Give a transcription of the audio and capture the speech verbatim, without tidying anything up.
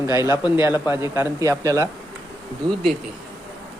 गाईला पण द्यायला पाहिजे, कारण ती आपल्याला दूध देते.